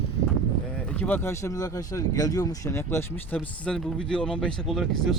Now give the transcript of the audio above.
Ekip arkadaşlarımız arkadaşlar geliyormuş yani yaklaşmış. Tabii siz hani bu videoyu 10-15 dakika olarak izliyorsunuz.